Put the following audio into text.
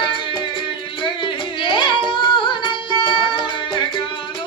ஏழோ நல்ல.